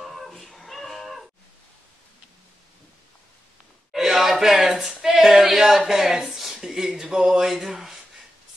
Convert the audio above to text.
Fairly Odd Parents, Fairly Odd Parents, each boy.